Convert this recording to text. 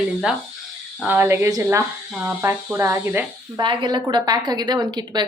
ಇಲ್ಲಿಂದ ಲಗೇಜ್ ಎಲ್ಲ ಪ್ಯಾಕ್ ಕೂಡ ಆಗಿದೆ. ಬ್ಯಾಗ್ ಎಲ್ಲ ಕೂಡ ಪ್ಯಾಕ್ ಆಗಿದೆ. ಒಂದು ಕಿಟ್ ಬ್ಯಾಗ್.